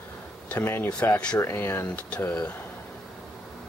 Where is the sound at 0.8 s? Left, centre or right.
Centre.